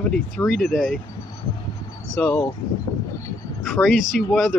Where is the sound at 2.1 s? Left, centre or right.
Centre.